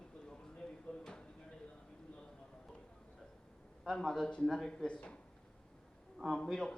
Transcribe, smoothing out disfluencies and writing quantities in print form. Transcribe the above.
Sir, మాదో చిన్న request. మీరు ఒక